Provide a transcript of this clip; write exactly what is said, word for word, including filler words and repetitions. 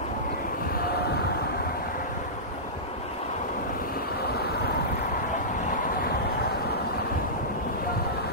(no speech)